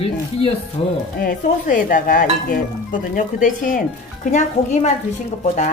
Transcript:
튀겨서 네, 소스에다가 이게 거든요. 그 대신 그냥 고기만 드신 것보다.